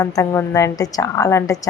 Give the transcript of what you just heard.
ఉందంటే చాలా అంటే.